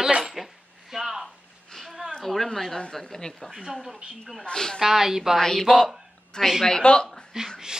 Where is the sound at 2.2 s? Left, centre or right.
Centre.